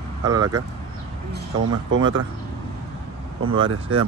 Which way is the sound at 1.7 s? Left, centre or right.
Right.